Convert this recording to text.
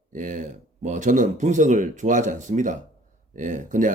예, 뭐 저는 분석을 좋아하지 않습니다. 예, 그냥.